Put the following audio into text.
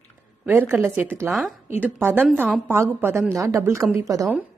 வேர்க்கடலை சேர்த்துக்கலாம். இது பதம் தான், பாகு பதம் தான், டபுள் கம்பி பதம்.